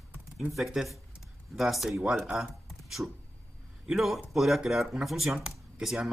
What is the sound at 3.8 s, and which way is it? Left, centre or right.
A man's voice, centre.